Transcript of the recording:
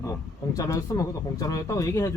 뭐 공짜로 했으면 그것도 공짜로 했다고 얘기해.